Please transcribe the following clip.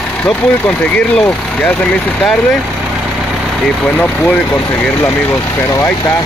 No pude conseguirlo, ya se me hizo tarde y pues no pude conseguirlo, amigos, pero ahí está.